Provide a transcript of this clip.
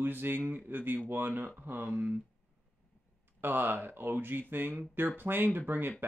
Losing the one Ouji thing. They're planning to bring it back.